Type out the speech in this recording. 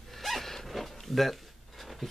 That.